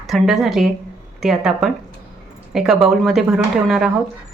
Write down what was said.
थंड झाली आहे. ती आता आपण एका बाऊलमध्ये भरून ठेवणार आहोत.